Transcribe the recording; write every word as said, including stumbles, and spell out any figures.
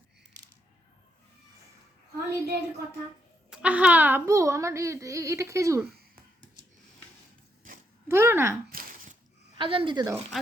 হলিডের কথা। আহা আব্বু, আমার এটা খেজুর ধরো না, আজান দিতে দাও।